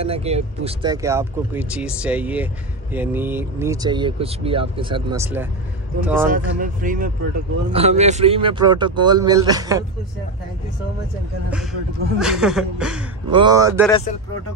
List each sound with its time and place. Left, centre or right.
0.0 s speech: centre
6.3 s speech: right
12.2 s speech: centre
13.3 s speech: centre
13.8 s speech: centre